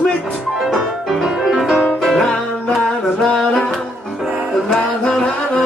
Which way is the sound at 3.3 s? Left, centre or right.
Centre.